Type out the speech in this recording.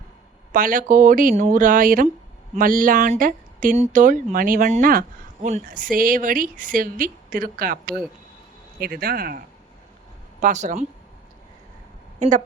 பல கோடி நூறாயிரம் மல்லாண்ட தின்தோள் மணிவண்ணா உன் சேவடி செவ்வி திருக்காப்பு. இதுதான் பாசுரம். இந்த.